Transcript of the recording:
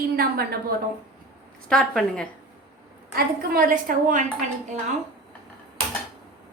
தான் பண்ண போகிறோம். ஸ்டார்ட் பண்ணுங்க. அதுக்கு முதல்ல ஸ்டவ் ஆன் பண்ணிக்கலாம்.